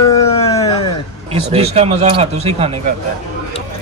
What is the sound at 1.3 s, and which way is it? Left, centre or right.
Speech, right.